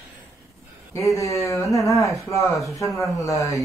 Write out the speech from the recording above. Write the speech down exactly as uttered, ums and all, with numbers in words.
இது வந்து என்ன ஆக்சுவலாக சுவிட்சர்லாண்டில்.